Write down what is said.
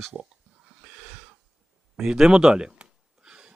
Слог. Йдемо далі.